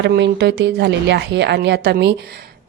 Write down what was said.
मिनटं ते झालेले आहे आणि आता मी.